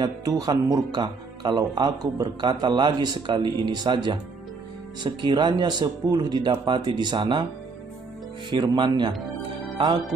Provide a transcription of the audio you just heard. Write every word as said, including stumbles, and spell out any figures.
Tuhan murka kalau aku berkata lagi sekali ini saja. Sekiranya sepuluh didapati di sana, firman-Nya, aku.